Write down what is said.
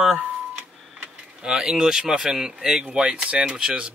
English muffin egg white sandwiches.